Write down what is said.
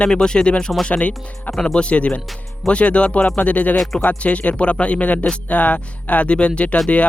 আমি বসিয়ে দিবেন, সমস্যা নেই, আপনারা বসিয়ে দিবেন। বসিয়ে দেওয়ার পর আপনাদের এই জায়গায় একটু কাজ শেষ। এরপর আপনার ইমেল অ্যাড্রেস দিবেন, যেটা দিয়ে।